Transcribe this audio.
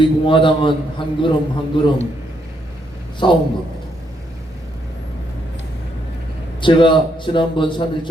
공화당은 한 걸음 한 걸음 싸운 겁니다. 제가 지난번 3.1절.